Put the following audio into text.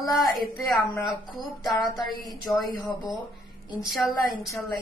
এতে আমরা খুব তাড়াতাড়ি জয়ী হব ইনশাল্লাহ, ইনশাল্লাহ।